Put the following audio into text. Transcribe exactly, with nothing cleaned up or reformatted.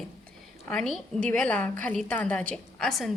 आणि दिव्याला खाली तांदळाचे आसन.